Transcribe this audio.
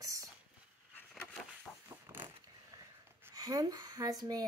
Hem has made.